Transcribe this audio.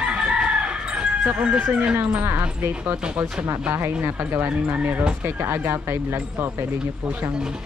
So kung gusto niyo ng mga update po tungkol sa bahay na paggawa ni Mami Rose kay Kaagapay Vlog po, pwede niyo po siyang